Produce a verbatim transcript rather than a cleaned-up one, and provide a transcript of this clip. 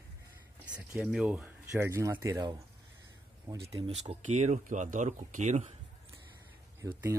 Esse aqui é meu jardim lateral, onde tem meus coqueiros, que eu adoro coqueiro. Eu tenho